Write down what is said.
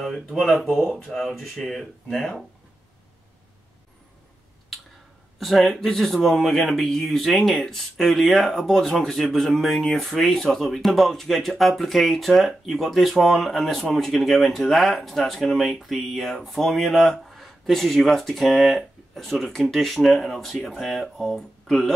The one I bought, I'll just show you now. So this is the one we're going to be using. It's Olea. I bought this one because it was ammonia free, so I thought in the box you get your applicator. You've got this one and this one, which you're going to go into that. That's going to make the formula. This is your aftercare sort of conditioner, and obviously a pair of gloves.